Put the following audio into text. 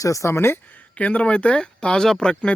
చేస్తామని కేంద్రం అయితే తాజా ప్రకటన.